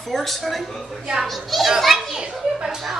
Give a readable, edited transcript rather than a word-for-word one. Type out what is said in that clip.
Forks, honey? Yeah.